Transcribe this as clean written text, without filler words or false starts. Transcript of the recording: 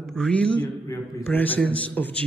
Real Presence of Jesus.